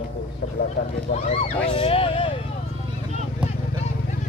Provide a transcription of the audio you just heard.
Kesebelasan Nippon FC.